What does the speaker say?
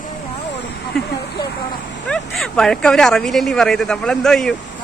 വഴക്കവര് അറബിയിലല്ലേ പറയുന്നത്, നമ്മളെന്തോ ചെയ്യും.